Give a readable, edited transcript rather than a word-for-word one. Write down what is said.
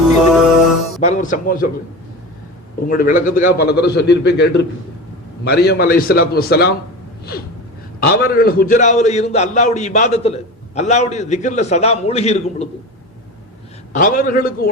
பாருங்க, ஒரு சம்பவம் சொல்றேன், உங்களுடைய விளக்கத்துக்காக பல தடவை சொல்லியிருப்பேன், கேட்டிருப்பீங்க. மரியம் அலைஹிஸ்ஸலாத்து வஸ்ஸலாம் அவர்கள் ஹுஜராவில் இருந்து அல்லாஹ்வுடைய இபாதத்துல, அல்லாஹ்வுடைய திக்ர்ல சதா மூழ்கி இருக்கும் பொழுது அவர்களுக்கு